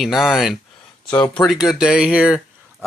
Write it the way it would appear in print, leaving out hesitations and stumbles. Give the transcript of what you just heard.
9. So pretty good day here.